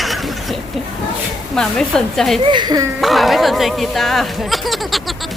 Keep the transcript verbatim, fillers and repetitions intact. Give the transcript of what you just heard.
หมาไม่สนใจ หมาไม่สนใจกีตาร์